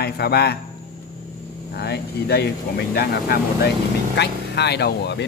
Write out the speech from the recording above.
Pha 3. Đấy, thì đây của mình đang là pha 1 đây, thì mình cách hai đầu ở bên.